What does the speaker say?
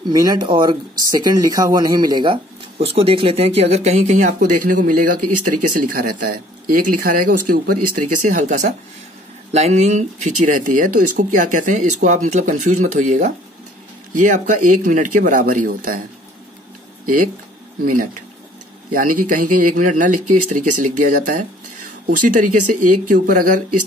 Minute और second लिखा हुआ नहीं मिलेगा उसको देख लेते हैं कि अगर कहीं कहीं आपको देखने को मिलेगा कि इस तरीके से लिखा रहता है, एक लिखा रहेगा उसके ऊपर इस तरीके से हल्का सा लाइनिंग खींची रहती है, तो इसको क्या कहते हैं, इसको आप मतलब कंफ्यूज मत होइएगा, ये आपका 1 मिनट के बराबर ही होता है, 1 मिनट, यानी कि कहीं कहीं 1 मिनट ना लिख के इस तरीके से लिख दिया जाता है। उसी तरीके से एक के ऊपर अगर इस